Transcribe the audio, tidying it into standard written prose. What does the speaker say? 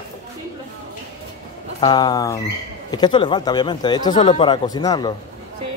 Ah, es que esto le falta, obviamente. Esto es solo para cocinarlo. Sí.